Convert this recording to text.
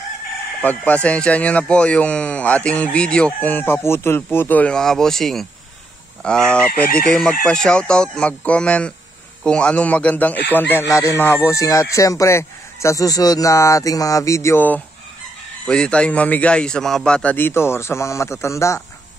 Pagpasensya nyo na po yung ating video kung paputol-putol mga bossing. Pwede kayong magpa-shoutout, mag-comment kung anong magandang i-content natin mga bossing. At syempre, sa susunod na ating mga video, pwede tayong mamigay sa mga bata dito or sa mga matatanda.